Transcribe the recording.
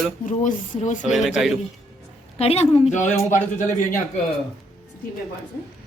Rose rose. હવે એને કાઢ્યું. કાઢી નાખું મમ્મી. જો હવે હું પાડું છું જલેબી અહીંયા. ધીમે પડશે.